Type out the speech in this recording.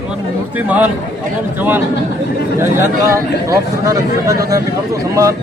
मूर्ती महान अमोल चव्हाण यांचा सरकार सरकारच्या वतीने आम्ही करतो सन्मान.